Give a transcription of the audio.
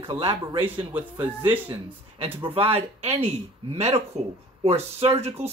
Collaboration with physicians and to provide any medical or surgical.